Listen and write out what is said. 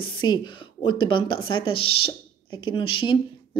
C، قلت بنطق ساعتها ش اكنه شين.